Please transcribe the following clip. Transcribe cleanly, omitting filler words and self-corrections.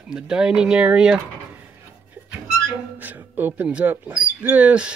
The dining area. So it opens up like this.